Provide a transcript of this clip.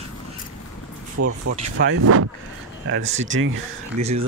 4:45 and sitting. This is.